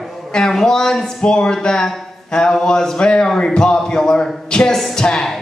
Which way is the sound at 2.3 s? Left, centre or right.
Centre.